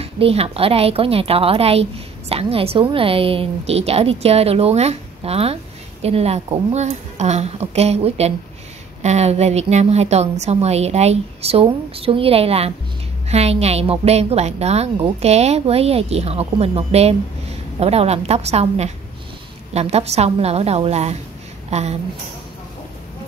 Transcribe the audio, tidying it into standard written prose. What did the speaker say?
Đi học ở đây, có nhà trọ ở đây, sẵn rồi xuống rồi chị chở đi chơi đồ luôn á. Đó, cho nên là cũng ok, quyết định về Việt Nam 2 tuần xong rồi đây xuống dưới đây là 2 ngày 1 đêm các bạn. Đó, ngủ ké với chị họ của mình một đêm, rồi bắt đầu làm tóc xong nè, làm tóc xong là bắt đầu là.